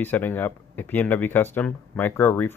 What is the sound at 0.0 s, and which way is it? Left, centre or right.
Speech, centre.